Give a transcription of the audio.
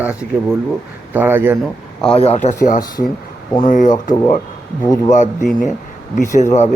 রাশিকে বলবো তারা যেন আজ 28শে আশ্বিন 15ই অক্টোবর বুধবার দিনে বিশেষভাবে।